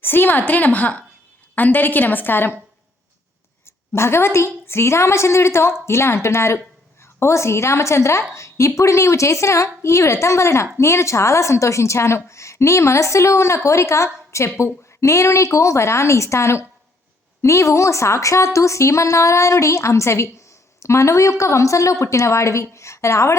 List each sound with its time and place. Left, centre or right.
0.0 s a woman's voice: left
3.9 s a woman's voice: left